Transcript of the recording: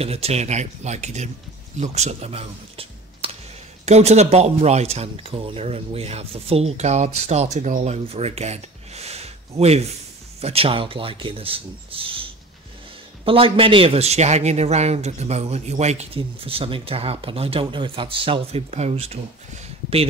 Going to turn out like it looks at the moment. Go to the bottom right hand corner and we have the Fool card starting all over again with a childlike innocence. But like many of us, you're hanging around at the moment, you're waiting for something to happen. I don't know if that's self-imposed or been